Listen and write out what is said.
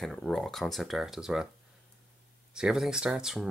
Kind of raw concept art as well. See, everything starts from